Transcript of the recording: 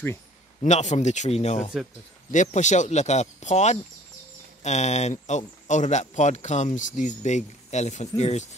Tree. Not from the tree, no. That's it. They push out like a pod, and out of that pod comes these big elephant ears.